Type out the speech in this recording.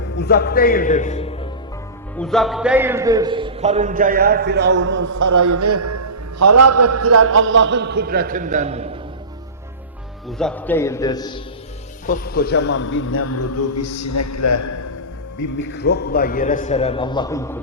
Uzak değildir. Uzak değildir karıncaya Firavun'un sarayını harap ettiren Allah'ın kudretinden. Uzak değildir koskocaman bir Nemrud'u bir sinekle, bir mikropla yere seren Allah'ın.